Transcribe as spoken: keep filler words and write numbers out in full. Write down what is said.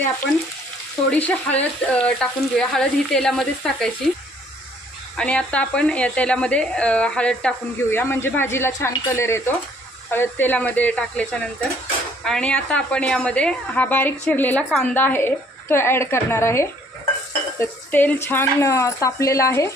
आपण थोडीशी हळद टाकून घेऊया. हळद ही तेलामध्येच टाकायची. आणि आता आपण या तेलामध्ये हळद टाकून घेऊया, म्हणजे भाजीला छान कलर येतो हळद तेलामध्ये टाकल्याच्या नंतर. आणि आता आपण यामध्ये हा बारीक चिरलेला कांदा आहे तो ॲड करणार आहे. तर तेल छान तापलेलं आहे.